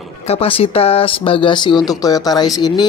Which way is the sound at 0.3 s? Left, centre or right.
Left.